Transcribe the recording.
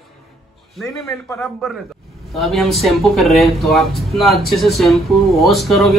नहीं, मैंने बराबर नहीं। तो अभी हम शैम्पू कर रहे हैं, तो आप जितना अच्छे से शैम्पू वॉश करोगे।